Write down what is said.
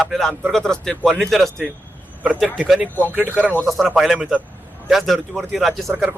आपल्याला अंतर्गत रस्ते, कॉलनीतले रस्ते प्रत्येक ठिकाणी कॉन्क्रीटकरण होत असताना पाहायला मिळतात. त्याच धर्तीवरती राज्य सरकार.